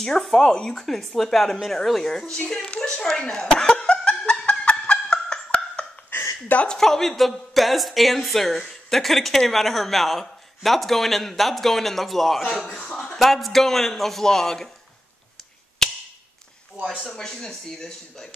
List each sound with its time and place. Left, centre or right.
0.0 s speech: centre
2.4 s a woman's voice: left
3.0 s a sound: centre
4.9 s music: centre
6.7 s speech: centre
17.1 s speech: centre